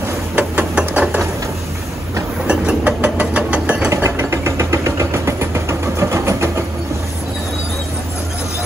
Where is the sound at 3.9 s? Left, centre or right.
Right.